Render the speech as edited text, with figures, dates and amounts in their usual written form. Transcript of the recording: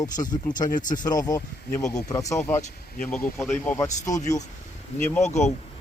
Przez wykluczenie cyfrowo, nie mogą pracować, nie mogą podejmować studiów, nie mogą.